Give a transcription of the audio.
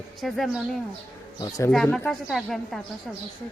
সে যেমনই হোক, আচ্ছা, যে আমার পাশে থাকবে আমি তার পাশে অবশ্যই।